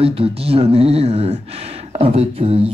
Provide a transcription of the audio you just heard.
De 10 années avec